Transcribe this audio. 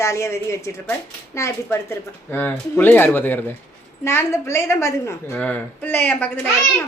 ஜாலியாக வெடி வச்சிட்டு இருப்பேன். நான் இப்படி படுத்திருப்பேன். பிள்ளைய யார் பார்த்துக்கிறது? நான் இந்த பிள்ளைய தான் பார்த்துக்கணும். பிள்ளை என் பக்கத்துல இருக்கும், நான்.